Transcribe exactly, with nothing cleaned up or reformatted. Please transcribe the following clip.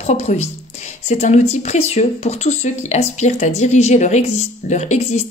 propre vie. C'est un outil précieux pour tous ceux qui aspirent à diriger leur, exi- leur existence.